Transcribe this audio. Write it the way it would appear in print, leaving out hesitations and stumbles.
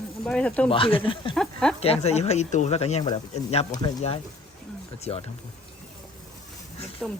บ่ได้ต้มจืด แกงใส่อีผักอีตู่ แล้วก็แย่งไปแล้ว ยับออกไปยาย ก็สิออกทั้งพุ้น ต้ม